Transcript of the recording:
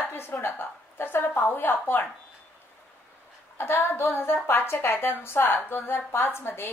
विसरू नका. तर चला पाहूया आपण आता 2005च्या कायद्यानुसार 2005 मध्ये.